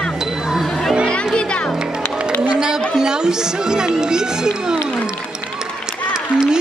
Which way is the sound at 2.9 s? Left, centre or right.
Centre.